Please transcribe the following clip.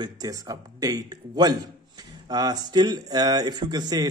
With this update. Well, still, if you can say